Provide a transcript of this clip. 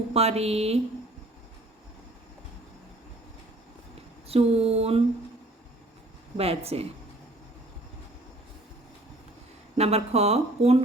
সুপারি, চুন বেচে। নাম্বার খ, কোন